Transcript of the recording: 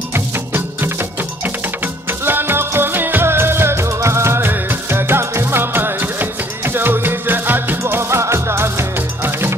Lànà kò ní Elédùmarè, ẹ̀dá mi máa máa jẹ́ iṣẹ́ oníṣẹ́ àjíbọ̀ máa dà mí.